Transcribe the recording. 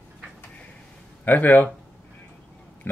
Hi, Phil.